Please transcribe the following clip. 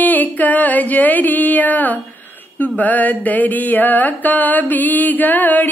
कजरिया, बदरिया का बिगड़ी।